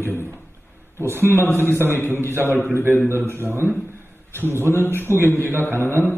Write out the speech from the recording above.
의견으로, 또 3만석 이상의 경기장을 건립해야 된다는 주장은 청소년 축구 경기가 가능한